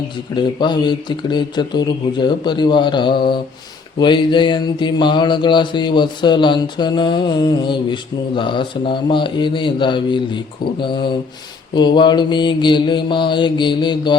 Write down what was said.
जिकडे पाहावे तिकडे चतुर्भुज परिवारा. वैजयंती माळ गळासी वत्स लांछन, विष्णुदास नामा येणे दावी लिखून. ओवाळू मी गेले माय गेले.